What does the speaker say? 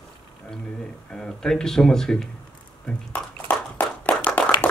अनि thank you so much KK, thank you.